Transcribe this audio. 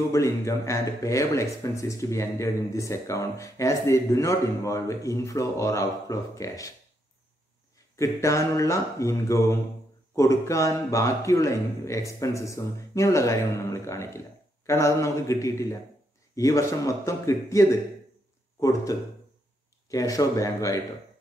Income and payable expenses to be entered in this account as they do not involve inflow or outflow of cash. കിട്ടാനുള്ള ഇൻകവും കൊടുക്കാൻ ബാക്കിയുള്ള എക്സ്പെൻസസും ഇങ്ങനെയുള്ള കാര്യങ്ങൾ നമ്മൾ കാണിക്കില്ല. കാരണം അത് നമുക്ക് കിട്ടിയിട്ടില്ല. ഈ വർഷം മൊത്തം കിട്ടിയത് കൊടുത്തത് ക്യാഷോ ബാങ്കോ ആയിട്ടോ.